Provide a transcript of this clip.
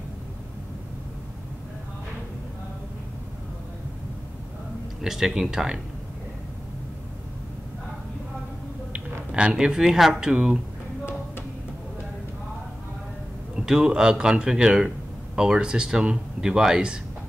It's taking time. And if we have to do a configure our system device,